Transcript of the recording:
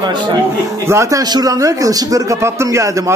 Zaten şuradan diyor ki ışıkları kapattım geldim.